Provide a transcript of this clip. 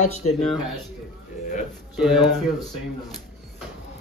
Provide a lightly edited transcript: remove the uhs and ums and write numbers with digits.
Patched it now. Patched it. Yeah. So they all feel the same now.